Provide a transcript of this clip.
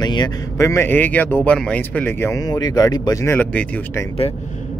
नहीं है भाई। मैं एक या दो बार माइंस पे ले गया हूँ और ये गाड़ी बजने लग गई थी उस टाइम पे।